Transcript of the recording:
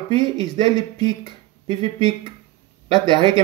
Pi is daily pik, pifi pik dat de reken.